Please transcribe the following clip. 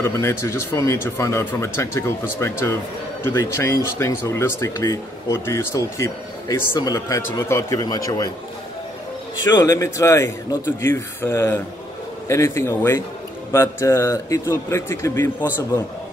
Mannetti, just for me to find out from a tactical perspective, do they change things holistically, or do you still keep a similar pattern without giving much away? Sure, let me try not to give anything away, but it will practically be impossible.